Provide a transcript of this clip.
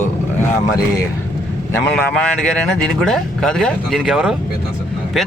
మరి నిమ్మల రామానాయుడు గారైనా దీనికి కూడా కాదుగా, దీనికి ఎవరు?